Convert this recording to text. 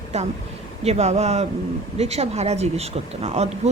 দেখতাম যে বাবা রিক্সা ভাড়া জিজ্ঞেস করতো না। অদ্ভুত।